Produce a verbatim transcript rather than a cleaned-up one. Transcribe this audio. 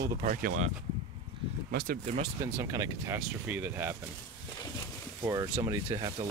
The parking lot. Must have there must have been some kind of catastrophe that happened for somebody to have to.